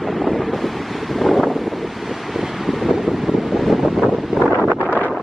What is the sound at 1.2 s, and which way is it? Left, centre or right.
Wind noise, centre.